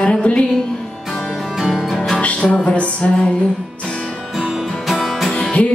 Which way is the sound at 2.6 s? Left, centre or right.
Left.